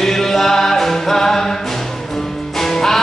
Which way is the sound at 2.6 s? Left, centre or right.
Centre.